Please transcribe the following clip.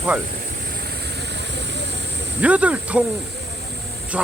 8, 8통.